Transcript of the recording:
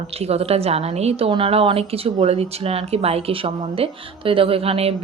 ঠিক অতটা জানা নেই। তো ওনারা অনেক কিছু বলে দিচ্ছিলেন আর কি বাইকের সম্বন্ধে। তো এই দেখো এখানে।